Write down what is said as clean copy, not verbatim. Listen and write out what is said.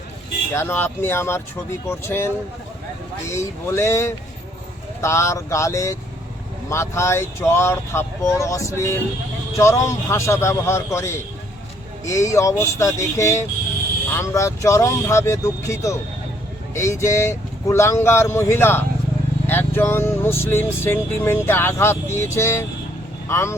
কেন আপনি আমার ছবি করছেন, এই বলে তার গালে মাথায় চড় থাপ্পড়, অশ্লীল চরম ভাষা ব্যবহার করে। এই অবস্থা দেখে আমরা চরমভাবে দুঃখিত। এই যে কুলাঙ্গার মহিলা একজন মুসলিম সেন্টিমেন্টে আঘাত দিয়েছে।